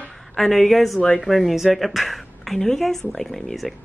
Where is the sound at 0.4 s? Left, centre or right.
Centre.